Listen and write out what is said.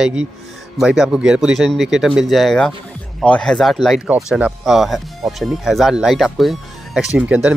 जाएगी। वहीं पे आपको gear position indicator मिल जाएगा और हैजार्ड लाइट का ऑप्शन आप ऑप्शन नहीं, हैजार्ड लाइट आपको एक्सट्रीम के अंदर।